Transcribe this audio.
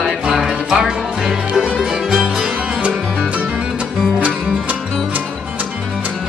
Fly, the fireball.